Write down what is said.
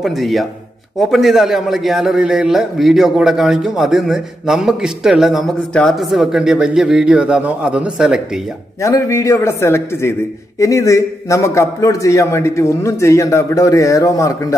Open ചെയ്യുക. Open ചെയ്താൽ നമ്മളെ ഗ്യാലറിയിലുള്ള വീഡിയോ ഒക്കെ ഇവിടെ കാണിക്കും. അതിൽ നിന്ന് നമുക്കിഷ്ടമുള്ള, നമുക്ക് സ്റ്റാറ്റസ് വെക്കേണ്ട വലിയ വീഡിയോ ഏതാണോ അതൊന്ന് സെലക്ട് ചെയ്യുക. ഞാനൊരു വീഡിയോ ഇവിടെ സെലക്ട് ചെയ്ത് ഇനി ഇത് നമുക്ക് അപ്ലോഡ് ചെയ്യാൻ വേണ്ടിയിട്ട് ഒന്നും ചെയ്യണ്ട. ഇവിടെ ഒരു ഏറോ മാർക്കുണ്ട്.